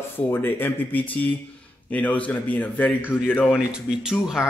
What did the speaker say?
For the MPPT, you know, it's going to be in a very good, you don't want it to be too high.